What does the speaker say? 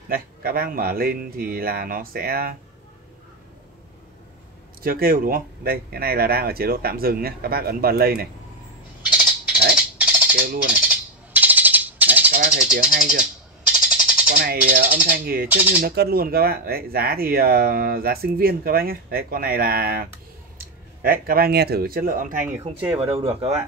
Đây, các bác mở lên thì là nó sẽ chưa kêu đúng không? Đây, cái này là đang ở chế độ tạm dừng nhé. Các bác ấn play này. Đấy, kêu luôn này. Đấy, các bác thấy tiếng hay chưa? Con này âm thanh thì chất như nó cất luôn các bạn. Đấy, giá thì giá sinh viên các bác nhé. Đấy, con này là đấy, các bác nghe thử chất lượng âm thanh thì không chê vào đâu được các bạn.